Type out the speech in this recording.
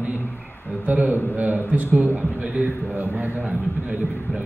अनि तर त्यसको हामी अहिले उहाँसँग हामी पनि अहिले पनि कुरा।